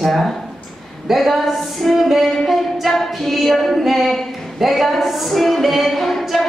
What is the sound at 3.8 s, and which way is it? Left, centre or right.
A woman's voice, centre.